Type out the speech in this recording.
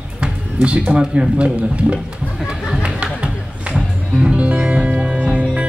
You should come up here and play with us.